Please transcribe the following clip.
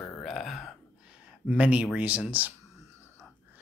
For many reasons.